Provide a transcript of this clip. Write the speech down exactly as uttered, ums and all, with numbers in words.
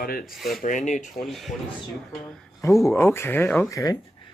It's the brand new twenty twenty Supra. Oh, okay, okay.